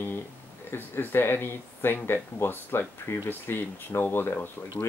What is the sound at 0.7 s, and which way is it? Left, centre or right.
Speech, left.